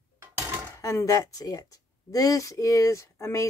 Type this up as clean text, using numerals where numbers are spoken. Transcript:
And that's it. This is amazing.